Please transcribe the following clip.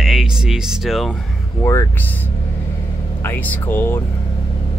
AC still works. Ice cold.